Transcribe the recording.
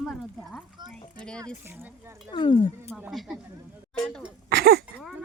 Video తీస్తున్నా.